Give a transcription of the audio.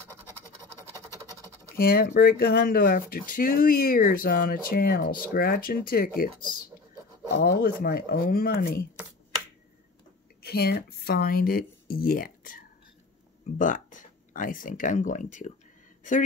Can't break a hundo after 2 years on a channel, scratching tickets, all with my own money. Can't find it yet, but I think I'm going to.